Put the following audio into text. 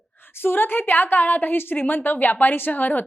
सुरत हे त्या काळातही श्रीमंत व्यापारी शहर होतं.